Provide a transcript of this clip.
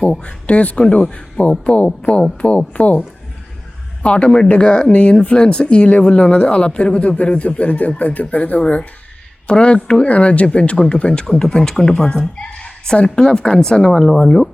పో చేసుకుంటూ పో పో పో పో పో. ఆటోమేటిక్గా నీ ఇన్ఫ్లుయెన్స్ ఈ లెవెల్లో ఉన్నది అలా పెరుగుతూ పెరుగుతూ పెరుగుతూ పెరుగుతూ పెరుగుతూ ప్రొయాక్టివ్ ఎనర్జీ పెంచుకుంటూ పెంచుకుంటూ పెంచుకుంటూ పోతుంది. Circle of concern వల్ల వాళ్ళు.